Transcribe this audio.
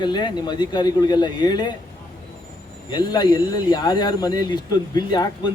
ನಿಮ್ಮ ಅಧಿಕಾರಿಗಳಿಗೆಲ್ಲ ಹೇಳಿ, ಎಲ್ಲ ಎಲ್ಲೆಲ್ಲಿ ಯಾರ್ಯಾರ ಮನೆಯಲ್ಲಿ ಇಷ್ಟೊಂದು ಬಿಲ್ ಯಾಕೆ ಬಂದಿದೆ.